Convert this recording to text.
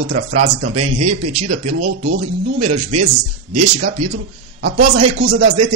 Outra frase também repetida pelo autor inúmeras vezes neste capítulo, após a recusa das